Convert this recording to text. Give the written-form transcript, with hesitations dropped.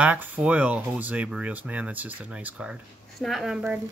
Black foil Jose Berrios. Man, that's just a nice card. It's not numbered.